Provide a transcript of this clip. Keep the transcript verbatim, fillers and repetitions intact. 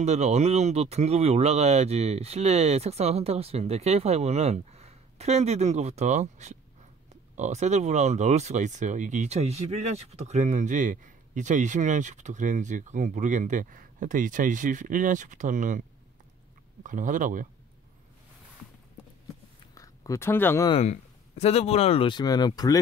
들은 어느 정도 등급이 올라가야지 실내 색상을 선택할 수 있는데 케이 파이브는 트렌디 등급부터 어, 새들 브라운을 넣을 수가 있어요. 이게 이천이십일 년식부터 그랬는지 이천이십 년식부터 그랬는지 그건 모르겠는데 하여튼 이천이십일 년식부터는 가능하더라고요. 그 천장은 새들 브라운을 넣으시면은 블랙.